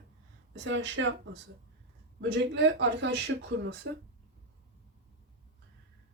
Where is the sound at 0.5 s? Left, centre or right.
Right.